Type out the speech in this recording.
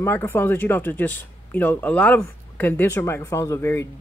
Microphones that you don't have to just, you know, a lot of condenser microphones are very